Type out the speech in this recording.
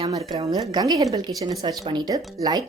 இருக்கிறவங்க கங்கை ஹெர்பல் கிச்சனை சர்ச் பண்ணிட்டு லைக்.